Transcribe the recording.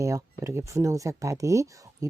이렇게 분홍색 body.